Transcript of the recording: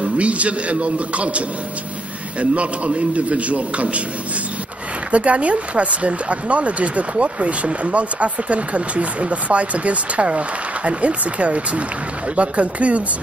Region and on the continent, and not on individual countries. The Ghanaian president acknowledges the cooperation amongst African countries in the fight against terror and insecurity, but concludes.